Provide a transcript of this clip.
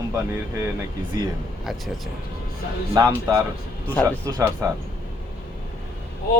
কোম্পানির হে নাকি জিএম। আচ্ছা আচ্ছা। নাম তার তুষার, তুষার স্যার। ও।